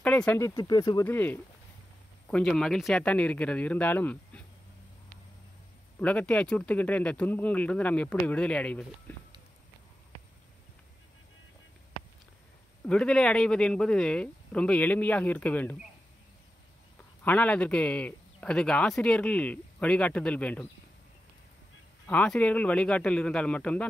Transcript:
மக்களை சந்தித்து பேசுவதில் கொஞ்சம் மகிழ்ச்சியாகத்தான் இருக்கிறது. இருந்தாலும் உலகத்தை அச்சுறுத்துகின்ற இந்த துன்பங்களிலிருந்து நாம் எப்படி விடுதலை அடைவது? விடுதலை அடைவது என்பது ரொம்ப எளிமையாக இருக்க வேண்டும். ஆனால் அதற்கு ஆசிரியர்கள் வழிகாட்டுதல் வேண்டும். ஆசிரியர்கள் வழிகாட்டல் இருந்தால் மட்டும்தான்.